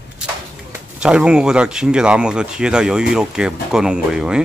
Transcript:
짧은 거보다 긴 게 남아서 뒤에다 여유롭게 묶어 놓은 거예요.